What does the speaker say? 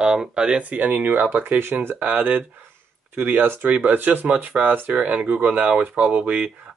I didn't see any new applications added to the S3, but it's just much faster, and Google Now is probably